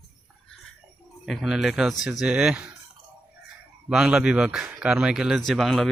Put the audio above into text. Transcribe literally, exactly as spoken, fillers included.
এখানে লেখা আছে যে বাংলা বিভাগ, কারমাইকেলের যে বাংলা।